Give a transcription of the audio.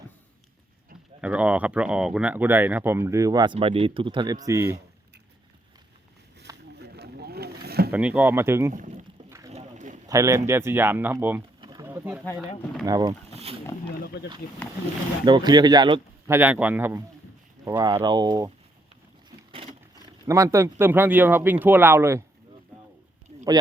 รอครับ รอ กุณะกุไดนะครับผม หรือว่าสบายดีทุกๆท่าน FC ตอนนี้ก็มาถึงไทยแลนด์แดนสยามนะครับผม ประเทศไทยแล้ว นะครับผม เดี๋ยวเราก็จะเก็บ เราก็เคลียร์ขยะรถพยานก่อนนะครับผม เพราะว่าเรา น้ำมันเติมครั้งเดียวนะครับ วิ่งทั่วลาวเลย